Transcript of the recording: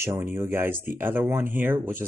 Showing you guys the other one here, which is